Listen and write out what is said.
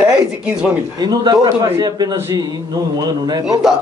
10 e 15 famílias. E não dá para fazer apenas em um ano, né? Não dá.